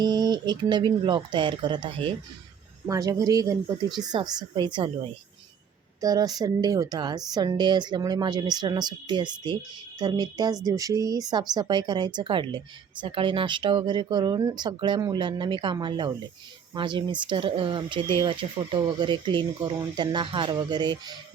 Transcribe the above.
मी एक नवीन ब्लॉग तयार करत आहे. माझ्या घरी गणपतीची साफसफाई चालू आहे. तर संडे होता आज. संडे असल्यामुळे माझ्या मिस्टरांना सुट्टी असते, तर मी त्याच दिवशी साफसफाई करायचं काढले. सकाळी नाश्ता वगैरे करून सगळ्या मुलांना मी कामाला लावले. माझे मिस्टर आमचे देवाचे फोटो वगैरे क्लीन करून त्यांना हार वगैरे.